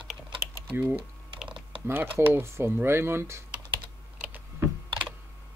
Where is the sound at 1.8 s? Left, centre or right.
Right.